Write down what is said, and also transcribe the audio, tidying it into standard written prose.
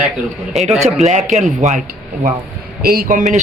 এটা হচ্ছে black and white. Wow, এই কম্বিনেশন।